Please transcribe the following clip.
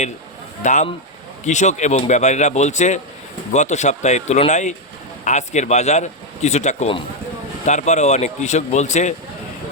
দাম কৃষক এবং ব্যাপারীরা বলছে গত সপ্তাহের তুলনায় আজকের বাজার কিছুটা কম। তারপরেও অনেক কৃষক বলছে।